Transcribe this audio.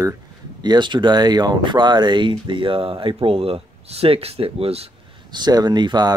Yesterday on Friday, the April the 6th, it was 75